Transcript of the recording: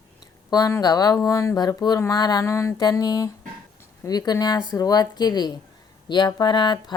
पण गावाहून भरपूर माल आणून त्यांनी विकण्यास सुरुवात केली. व्यापारात.